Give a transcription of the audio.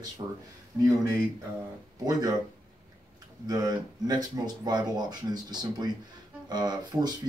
For neonate Boiga, the next most viable option is to simply force feed.